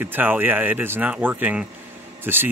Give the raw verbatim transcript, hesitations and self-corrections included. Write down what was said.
Could tell, yeah, it is not working to see.